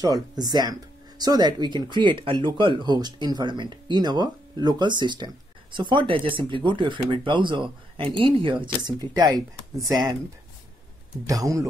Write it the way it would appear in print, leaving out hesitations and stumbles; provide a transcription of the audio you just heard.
Install XAMPP so that we can create a local host environment in our local system. So for that, just simply go to your favorite browser and in here just simply type XAMPP download.